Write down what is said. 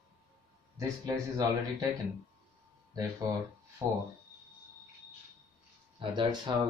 This place is already taken, therefore 4. That's how